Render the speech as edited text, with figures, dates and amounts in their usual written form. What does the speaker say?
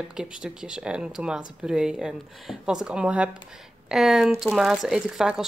Kipstukjes en tomatenpuree en wat ik allemaal heb. En tomaten eet ik vaak als